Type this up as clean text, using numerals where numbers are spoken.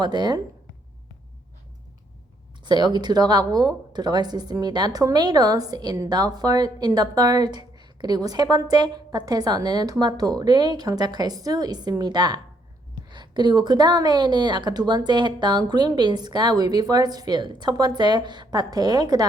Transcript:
거든. 그래서 여기 들어가고 들어갈 수 있습니다. Tomatoes in the third. 그리고 세 번째 밭에서는 토마토를 경작할 수 있습니다. 그리고 그 다음에는 아까 두 번째 했던 green beans가 will be first field. 첫 번째 밭에 그 다음.